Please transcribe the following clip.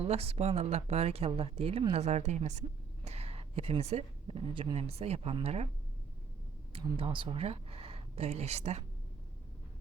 Allah, subhanallah, barekallah diyelim. Nazar değmesin. Hepimize, cümlemize, yapanlara. Ondan sonra böyle işte.